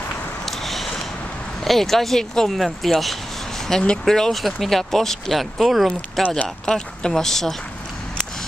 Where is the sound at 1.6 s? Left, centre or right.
Centre.